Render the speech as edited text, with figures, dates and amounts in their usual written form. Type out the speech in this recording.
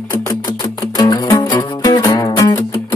(no speech)